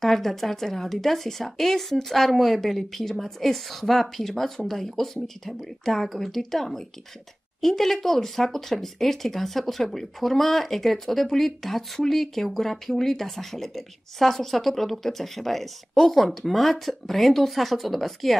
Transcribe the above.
გარდა წარწერა Adidas-ისა, ეს მწარმოებელი ფირმაც, ეს სხვა ფირმაც უნდა იყოს მითითებული. დააკვირდით და ამოიკითხეთ. ინტელექტუალური საკუთრების ერთი განსაკუთრებული ფორმაა ეგრეთ წოდებული დაცული გეოგრაფიული დასახელებები. სასურსათო პროდუქტებს ეხება ეს. ოღონდ მათ ბრენდულ სახელწოდებას კი.